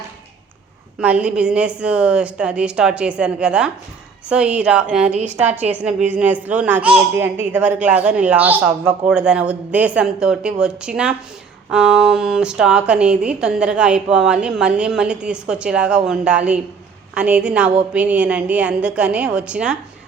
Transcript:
మళ్ళీ business restart చేశాను కదా. సో ఈ రీస్టార్ట్ చేసిన బిజినెస్లో నాకు ఏంటి అంటే, ఇదివరకులాగా నేను లాస్ అవ్వకూడదనే ఉద్దేశంతో వచ్చిన స్టాక్ అనేది తొందరగా అయిపోవాలి, మళ్ళీ మళ్ళీ తీసుకొచ్చేలాగా ఉండాలి అనేది నా ఒపీనియన్ అండి. అందుకనే వచ్చిన.